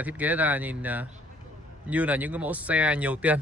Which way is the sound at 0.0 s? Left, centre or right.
Centre.